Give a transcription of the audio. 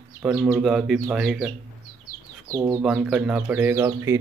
पर मुर्गा भी बाहर है, उसको बंद करना पड़ेगा, फिर।